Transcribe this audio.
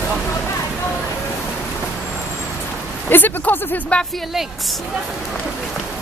Is it because of his mafia links?